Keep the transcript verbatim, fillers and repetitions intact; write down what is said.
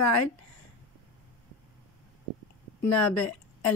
فاعل ناب.